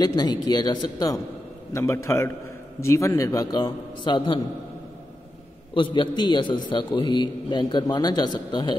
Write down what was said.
नहीं किया जा सकता। नंबर थर्ड, जीवन निर्वाह का साधन। उस व्यक्ति या संस्था को ही बैंकर माना जा सकता है।